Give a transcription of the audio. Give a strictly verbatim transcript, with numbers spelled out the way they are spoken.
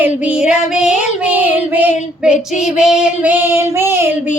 வீரவேல் வேல் வேல் வெற்றி வேல் வேல் வேல்.